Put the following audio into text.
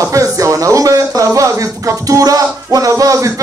Mapenzi ya wanaume, wanavaa vikaptura, wanavaa.